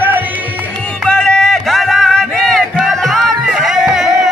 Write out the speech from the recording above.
तू बड़े घराने का लाल है।